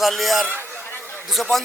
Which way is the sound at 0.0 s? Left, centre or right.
Centre.